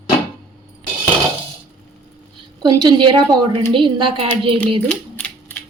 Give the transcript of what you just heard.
కొంచెం జీరా పౌడర్ అండి, ఇందాక యాడ్ చేయలేదు.